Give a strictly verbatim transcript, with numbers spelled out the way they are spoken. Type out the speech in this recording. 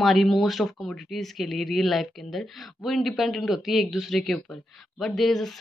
हमारी most of commodities के लिए रियल लाइफ के अंदर वो इंडिपेंडेंट होती है एक दूसरे के ऊपर, but there is a.